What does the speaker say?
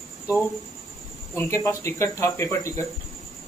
तो उनके पास टिकट था, पेपर टिकट।